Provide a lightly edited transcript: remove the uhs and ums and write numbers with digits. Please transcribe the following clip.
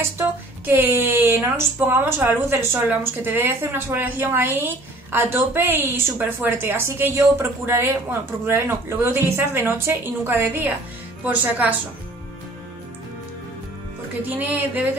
Esto que no nos pongamos a la luz del sol, vamos, que te debe hacer una exfoliación ahí a tope y súper fuerte. Así que yo procuraré, bueno, procuraré no, lo voy a utilizar de noche y nunca de día, por si acaso. Porque debe